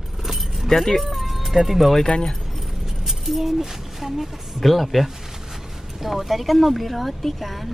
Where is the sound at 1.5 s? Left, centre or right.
Centre.